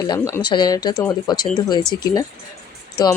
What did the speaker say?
আমার সাজানোটা তোমাদের পছন্দ হয়েছে কি না। তো।